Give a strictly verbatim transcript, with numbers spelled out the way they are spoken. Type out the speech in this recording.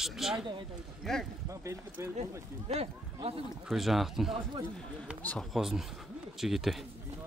Көз Жаңактын совхоздун жигити.